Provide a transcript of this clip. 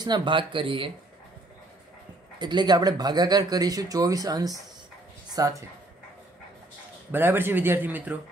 ના ભાગ કરીએ, એટલે કે આપણે ભાગાકાર કરીશું 24 અંશ સાથે, બરાબર છે વિદ્યાર્થી મિત્રો?